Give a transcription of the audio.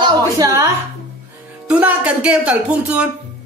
Tuna kan game kalphung chu.